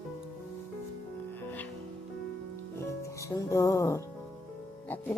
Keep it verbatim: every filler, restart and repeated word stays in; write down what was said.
এই তো সুন্দর। রাত্রি।